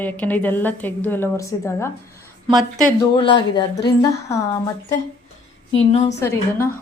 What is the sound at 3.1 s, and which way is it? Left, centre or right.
Speech, centre.